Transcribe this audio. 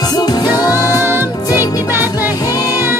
So come, take me by the hand.